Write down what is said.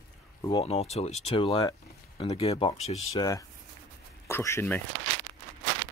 We won't know till it's too late and the gearbox is crushing me.